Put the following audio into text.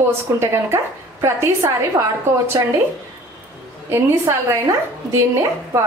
పోసుకుంటే కనుక ప్రతిసారి వాడుకోవచ్చండి. ఎన్నిసార్లు అయినా దీన్నే.